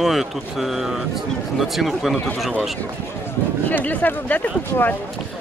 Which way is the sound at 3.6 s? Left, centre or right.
Left.